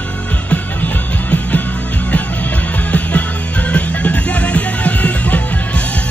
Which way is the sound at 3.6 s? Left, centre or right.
Left.